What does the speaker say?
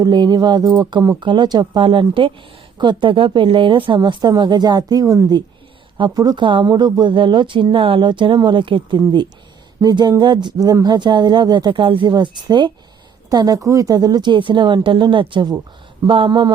లేనివారు, ఒక్క ముక్కలో చెప్పాలంటే కొత్తగా పెళ్ళైన సమస్త మగజాతి ఉంది. అప్పుడు కాముడు బుర్రలో చిన్న ఆలోచన మొలకెత్తింది. నిజంగా బ్రహ్మచారిలా బ్రతకాల్సి వస్తే తనకు ఇతరులు చేసిన వంటలు నచ్చవు. బామ్మ.